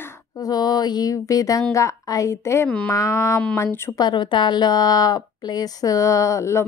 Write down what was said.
So ఈ విధంగా అయితే మా మంచు పర్వతాల ప్లేస్లో.